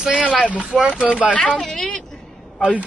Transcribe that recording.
Saying like before, cause like some. I can eat. Oh, you.